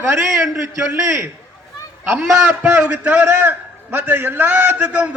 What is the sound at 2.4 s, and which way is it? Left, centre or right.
A man's voice, centre.